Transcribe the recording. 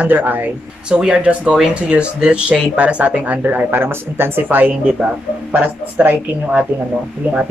Under eye. So we are just going to use this shade para sa ating under eye para mas intensifying, di ba? Para striking yung ating ano, yung ating